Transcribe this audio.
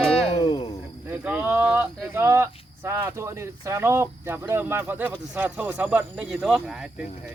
នេះក៏ សាធុ នេះស្រាណុក ចា បដើមបានផតទេ ផតសាធុ សាបិទនេះយីតោ។